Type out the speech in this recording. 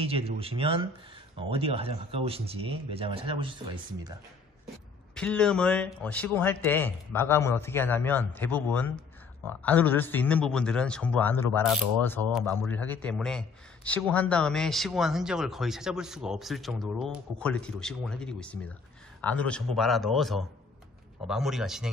페이지에 들어오시면 어디가 가장 가까우신지 매장을 찾아보실 수가 있습니다. 필름을 시공할 때 마감은 어떻게 하냐면 대부분 안으로 넣을 수 있는 부분들은 전부 안으로 말아 넣어서 마무리를 하기 때문에 시공한 다음에 시공한 흔적을 거의 찾아볼 수가 없을 정도로 고퀄리티로 시공을 해드리고 있습니다. 안으로 전부 말아 넣어서 마무리가 진행.